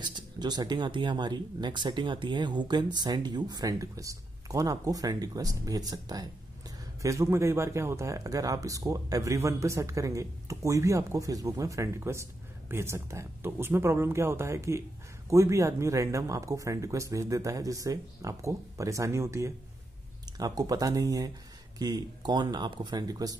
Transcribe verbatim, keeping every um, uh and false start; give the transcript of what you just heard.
Next जो setting आती है हमारी, नेक्स्ट सेटिंग आती है who can send you friend request, कौन आपको फ्रेंड रिक्वेस्ट भेज सकता है। फेसबुक में कई बार क्या होता है, अगर आप इसको एवरीवन पे सेट करेंगे तो कोई भी आपको फेसबुक में फ्रेंड रिक्वेस्ट भेज सकता है। तो उसमें प्रॉब्लम क्या होता है कि कोई भी आदमी रैंडम आपको फ्रेंड रिक्वेस्ट भेज देता है, जिससे आपको परेशानी होती है, आपको पता नहीं है कि कौन आपको फ्रेंड रिक्वेस्ट।